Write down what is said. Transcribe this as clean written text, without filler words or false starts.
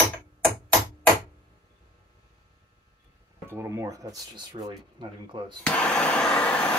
A little more. That's just really not even close.